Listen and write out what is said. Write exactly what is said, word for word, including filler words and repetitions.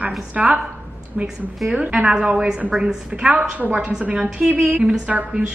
Time to stop, make some food. And as always, I'm bringing this to the couch. We're watching something on T V. I'm gonna start Queen.